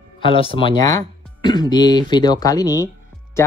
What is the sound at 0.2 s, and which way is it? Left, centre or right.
Speech, centre.